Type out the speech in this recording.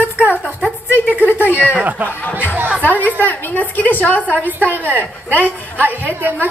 つ買うと2つついてくるというサービスタイム、みんな好きでしょ、サービスタイムね。はい、閉店間。